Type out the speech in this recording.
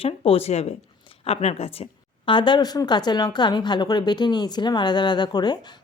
পৌঁছে যাবে আপনার কাছে। আদা, রসুন, কাঁচা লঙ্কা আমি ভালো করে বেটে নিয়েছিলাম আলাদা আলাদা করে।